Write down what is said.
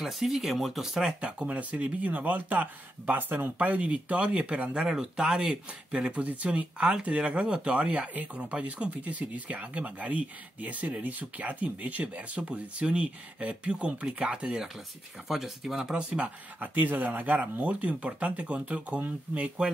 Classifica è molto stretta, come la Serie B di una volta, bastano un paio di vittorie per andare a lottare per le posizioni alte della graduatoria e con un paio di sconfitte si rischia anche magari di essere risucchiati invece verso posizioni più complicate della classifica. Foggia settimana prossima attesa da una gara molto importante come quella.